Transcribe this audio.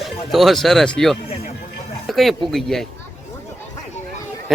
તો સરસ લ્યો. કઈ પૂગી ગયા?